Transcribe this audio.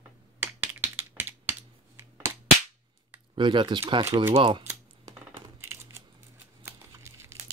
Really got this packed really well.